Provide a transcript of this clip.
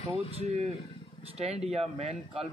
टोच stand या main काल।